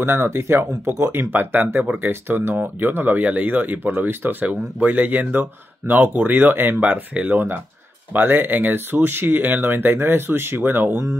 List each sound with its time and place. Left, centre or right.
0.0 s speech: right